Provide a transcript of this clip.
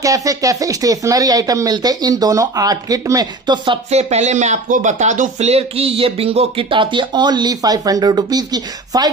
कैसे कैसे stationery item मिलते हैं इन दोनों आर्ट किट में। तो सबसे पहले मैं आपको बता दूं, फ्लेयर की ये बिंगो किट आती है ओनली 500 रुपीज की।